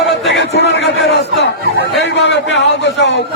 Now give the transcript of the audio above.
থেকে চুনারুঘাটের রাস্তা এইভাবে বেহাল দশা হোক।